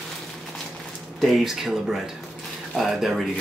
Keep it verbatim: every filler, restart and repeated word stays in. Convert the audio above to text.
Dave's Killer Bread. Uh, they're really good.